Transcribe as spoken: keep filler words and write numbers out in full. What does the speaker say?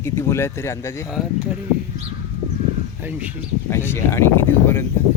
किती मुलं आहेत तरी अंदाजे? हा, तरी ऐंशी. ऐंशी. आणि कितीपर्यंत?